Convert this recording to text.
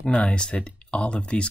Recognize that all of these